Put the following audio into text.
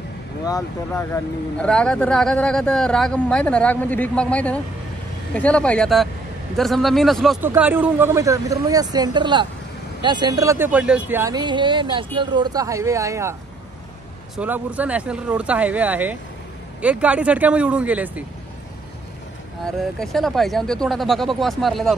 मग आलतो रागाने निघून. रागात रागात रागात राग माहित आहे ना, राग म्हणजे भीक माग माहित आहे ना, कशाला पाहिजे. आता जर समजा मी नसलो असतो, गाडी उडवून बघा मित्रांनो, या सेंटरला ते पडले असते. आणि हे नॅशनल रोडचा हायवे आहे, हा सोलापूरचा नॅशनल रोडचा हायवे आहे. एक गाडी झटक्यामध्ये उडून गेली असती. अरे कशाला पाहिजे. आणि ते तोंड आता बकाबक वास मारला दारू.